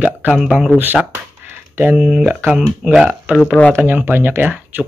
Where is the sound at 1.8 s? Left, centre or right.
Centre.